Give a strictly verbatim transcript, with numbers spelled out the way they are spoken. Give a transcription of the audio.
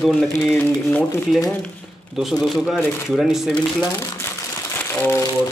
दो नकली नोट निकले हैं दो सौ दो सौ का, और एक चूरन इससे भी निकला है। और।